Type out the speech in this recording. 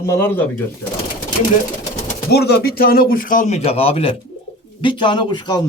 Da bir göster abi. Şimdi burada bir tane kuş kalmayacak abiler. Bir tane kuş kalmayacak.